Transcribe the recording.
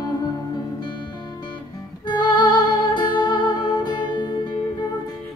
(no speech)